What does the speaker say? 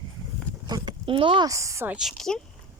Так, носочки.